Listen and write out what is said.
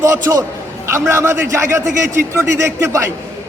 বছর আমরা আমাদের জায়গা থেকে এই চিত্রটি দেখতে পাই।